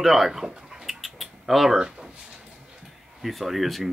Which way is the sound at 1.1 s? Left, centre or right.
Centre.